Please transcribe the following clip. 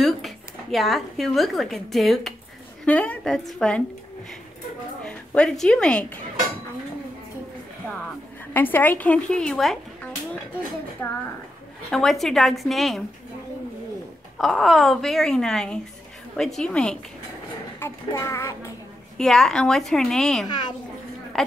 Duke. Yeah, he looked like a duke. That's fun. What did you make? I made the dog. I'm sorry, I can't hear you. What? I made the dog. And what's your dog's name? Mimi. Oh, very nice. What'd you make? A dog. Yeah, and what's her name? Hattie. A